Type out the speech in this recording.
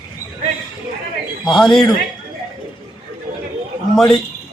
మహనీయుడు ఉమ్మడి.